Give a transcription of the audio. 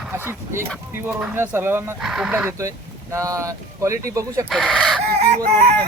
अशीच एक pure original सर्वांना कोंबड्या देतोय. क्वालिटी बघू शकता तुम्ही, प्युअर ओरिजिनल.